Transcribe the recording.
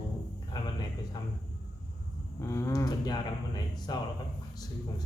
ถ้าวันไหนไปทำ สัญญากันวันไหนเช่าแล้วก็ซื้อของ